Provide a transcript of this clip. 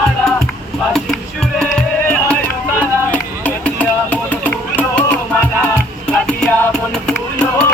বাঁশির সুরে হয় তারা, গাতিয়া মন ফুল মালা, গাতিয়া মন ফুল।